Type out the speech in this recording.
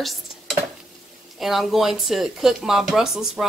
And I'm going to cook my Brussels sprouts.